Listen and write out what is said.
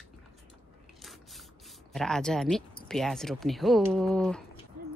र आज हामी प्याज रोप्ने हो।